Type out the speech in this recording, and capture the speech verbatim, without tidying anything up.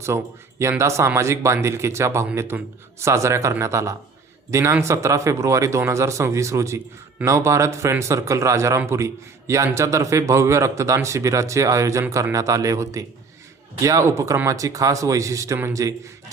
उत्सव यंदा सामाजिक बांधिलकीच्या भावनेतून साजरा करण्यात आला. दिनांक सतरा फेब्रुवारी दोन हजार सव्वीस रोजी नवभारत फ्रेंड सर्कल राजारामपुरी यांच्यातर्फे भव्य रक्तदान शिबिराचे आयोजन करण्यात आले होते. या उपक्रमाची खास वैशिष्ट्य म्हणजे.